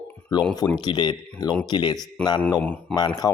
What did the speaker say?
หลงฝุ่นกิเลสหลงกิเลสนานนมมารเข้า